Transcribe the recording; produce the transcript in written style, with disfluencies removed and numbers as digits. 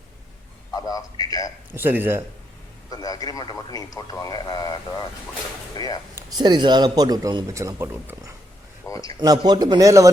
அதை ஆஃப் பண்ணிட்டேன். சரி சார். இப்போ இந்த அக்ரிமெண்ட்டை மட்டும் நீங்கள் போட்டு வாங்க, நான் அதை வச்சு கொடுத்துறேன். சரியா? சரி சார், அதை போட்டு விட்றேன், ஒன்றும் பிரச்சனை, போட்டு விட்றேன். ஓகே. நான் போட்டு இப்போ நேரில்.